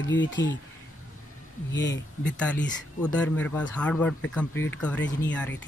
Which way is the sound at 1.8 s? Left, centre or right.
Left.